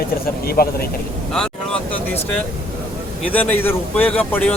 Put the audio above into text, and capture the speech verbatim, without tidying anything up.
ಹೇಳ್ತೀರಾ ಸರ್ ಈ ಭಾಗದ ರೈತರಿಗೆ? ನಾನು ಹೇಳುವಂಥದ್ದು ಇಷ್ಟೇ, ಇದನ್ನು ಇದರ ಉಪಯೋಗ ಪಡೆಯುವ.